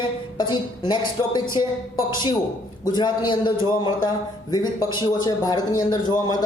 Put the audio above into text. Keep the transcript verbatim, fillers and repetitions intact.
પછી next topic છે પક્ષીઓ. ગુજરાતની અંદર જોવા મળતા વિવિધ પક્ષીઓ છે, ભારતની અંદર જોવા મળતા.